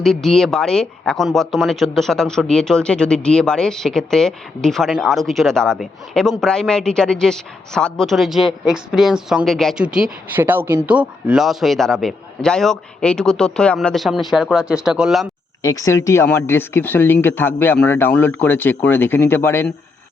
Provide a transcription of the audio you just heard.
যদি ডিএ বাড়ে, এখন বর্তমানে 14% ডিএ চলছে, যদি ডিএ বাড়ে সেক্ষেত্রে ডিফারেন্ট আরও কিছুটা দাঁড়াবে। এবং প্রাইমারি টিচারের যে 7 বছরের যে এক্সপিরিয়েন্স সঙ্গে গ্র্যাচুইটি, সেটাও কিন্তু লস হয়ে দাঁড়াবে। যাই হোক, এইটুকু তথ্যই আপনাদের সামনে শেয়ার করার চেষ্টা করলাম। এক্সেলটি আমার ডিসক্রিপশন লিঙ্কে থাকবে, আপনারা ডাউনলোড করে চেক করে দেখে নিতে পারেন।